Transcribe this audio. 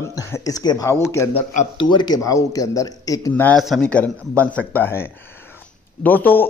इसके भावों के अंदर, अब तुअर के भावों के अंदर एक नया समीकरण बन सकता है। दोस्तों,